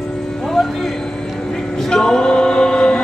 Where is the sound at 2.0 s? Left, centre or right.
Left.